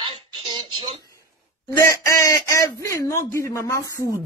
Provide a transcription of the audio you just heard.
The Evelyn no give him mama food.